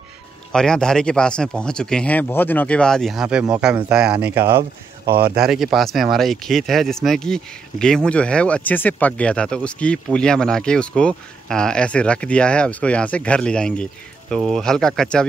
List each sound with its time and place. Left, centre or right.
0.5 s speech: centre
5.0 s speech: right
5.3 s speech: centre